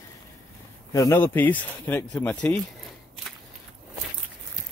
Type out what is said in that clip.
Got another piece connected to my T.